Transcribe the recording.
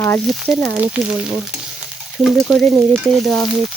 আওয়াজ হচ্ছে না, আমি কি বলবো। সুন্দর করে নেড়ে চেড়ে দেওয়া হয়েছে।